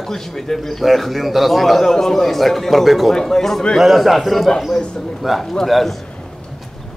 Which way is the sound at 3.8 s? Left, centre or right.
Centre.